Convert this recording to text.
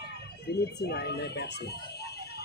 विनीत सिंह आए नए बैट्समैन।